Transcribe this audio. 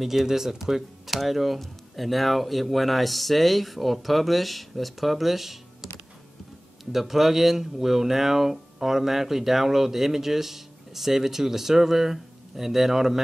Me give this a quick title. And now when I save or publish, let's publish, the plugin will now automatically download the images, save it to the server, and then automatically.